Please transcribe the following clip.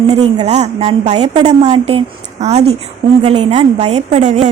பண்ணுறீங்களா? நான் பயப்பட மாட்டேன். ஆதி, உங்களை நான் பயப்படவே.